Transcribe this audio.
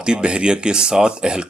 बहरिया के 7 अहल।